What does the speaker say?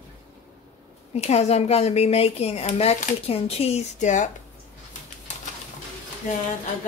Because I'm going to be making a Mexican cheese dip. Then I